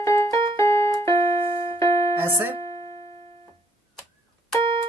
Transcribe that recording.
ऐसे।